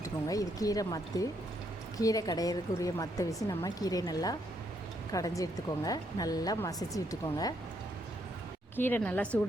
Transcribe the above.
விட்டுக்கோங்க. இது கீரை மத்து, கீரை கடையிறதுக்குரிய மத்தை வச்சு நம்ம கீரையை நல்லா கடைஞ்சி எடுத்துக்கோங்க. நல்லா மசிச்சு விட்டுக்கோங்க. கீரை நல்லா சூடு.